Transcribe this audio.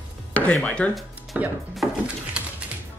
Okay, my turn. Yep.